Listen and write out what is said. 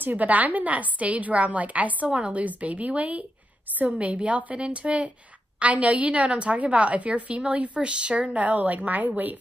But I'm in that stage where I'm like, I still want to lose baby weight, so maybe I'll fit into it. I know you know what I'm talking about. If you're female, you for sure know. Like, my weight